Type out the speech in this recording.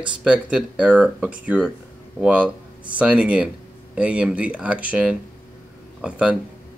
Unexpected error occurred while signing in. AMD action.